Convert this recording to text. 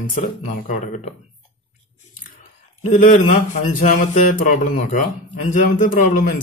Answer നമുക്ക് അവിടെ കിട്ടും. ഇതിൽ വരുന്ന അഞ്ചാമത്തെ പ്രോബ്ലം നോക്കാം. അഞ്ചാമത്തെ പ്രോബ്ലം.